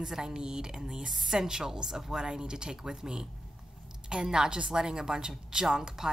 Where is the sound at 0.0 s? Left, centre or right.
Centre.